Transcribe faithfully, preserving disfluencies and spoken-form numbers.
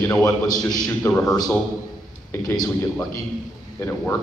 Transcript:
You know what, let's just shoot the rehearsal in case we get lucky and it works.